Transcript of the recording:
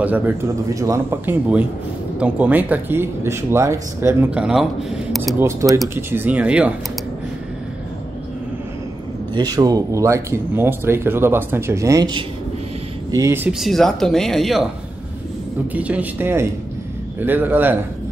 Fazer a abertura do vídeo lá no Pacaembu, hein? Então comenta aqui, deixa o like, se inscreve no canal. Se gostou aí do kitzinho aí, ó. Deixa o like monstro aí que ajuda bastante a gente. E se precisar também aí, ó, do kit a gente tem aí. Beleza, galera?